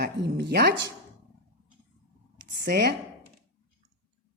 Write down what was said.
І м'яч — це.